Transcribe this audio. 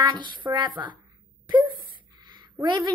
Vanished forever. Poof! Raven.